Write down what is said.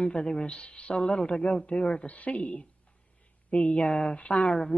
For there was so little to go to or to see. The fire of